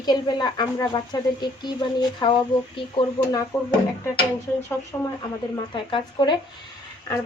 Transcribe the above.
বিকেলবেলা আমরা বাচ্চাদেরকে কি বানিয়ে খাওয়াবো, কি করব না করব, একটা টেনশন সব সময় আমাদের মাথায় কাজ করে। আর।